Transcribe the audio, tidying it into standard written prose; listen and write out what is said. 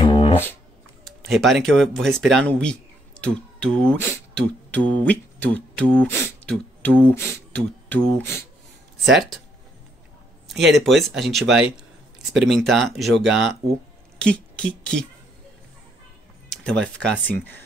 Reparem que eu vou respirar no I. Tu, tu, tu, tu, I, tu, tu, tu, tu, tu, tu. Certo? E aí depois a gente vai experimentar jogar o ki, ki, ki. Então vai ficar assim.